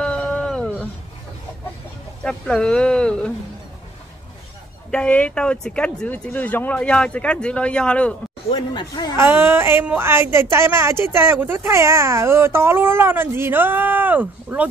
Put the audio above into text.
Chấp lử. Đây tao chỉ cần giữ chỉ lưu giống lo do, chỉ cần giữ lo do luôn. Em ai chạy mà chết chạy của tôi thay à, to luôn lo nó gì nữa. Lo.